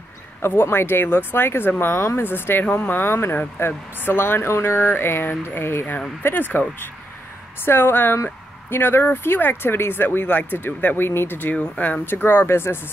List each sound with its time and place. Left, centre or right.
0.5 s speech: left
7.6 s speech: left